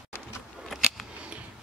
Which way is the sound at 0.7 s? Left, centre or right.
Centre.